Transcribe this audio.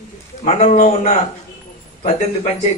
మండలంలో ఉన్న 18 పంచాయతీ.